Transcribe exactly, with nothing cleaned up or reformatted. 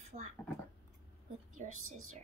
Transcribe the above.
Flap with your scissors.